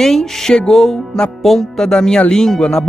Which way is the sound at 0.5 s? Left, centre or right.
Left.